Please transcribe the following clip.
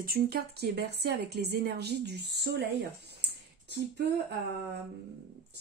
C'est une carte qui est bercée avec les énergies du soleil, qui peut